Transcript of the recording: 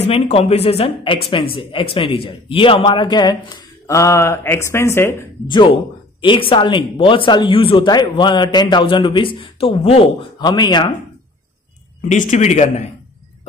Compensation expenditure, ये हमारा क्या है, एक्सपेंस है जो एक साल नहीं बहुत साल यूज होता है, 10,000 रुपीज, तो वो हमें यहां डिस्ट्रीब्यूट करना है।